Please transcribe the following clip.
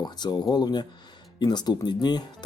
Цього головня і наступні дні.